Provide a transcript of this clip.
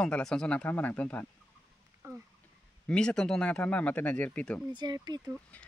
Ta lason son nangthan ma nangtum aphan? Oh. Miss atum tong nangthan ma mate nangjerpi atum? Nangjerpi atum.